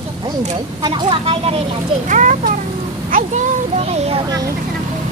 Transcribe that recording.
Ay, enjoy? Ano, uwa, kay kareni, jade. Ah, parang, ay, jade. Okay.